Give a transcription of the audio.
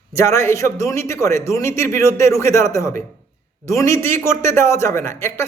যারা এইসব দুর্নীতি করে, দুর্নীতির বিরুদ্ধে রুখে দাঁড়াতে হবে। দুর্নীতি করতে দেওয়া যাবে না। একটা।